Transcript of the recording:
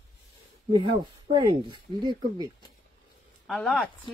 Me have friends, little bit. A lot.